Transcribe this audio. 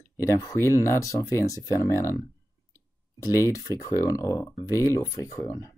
i den skillnad som finns i fenomenen glidfriktion och vilofriktion.